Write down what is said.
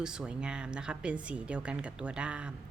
สวยงามนะคะ เป็นสีเดียวกันกับตัวด้าม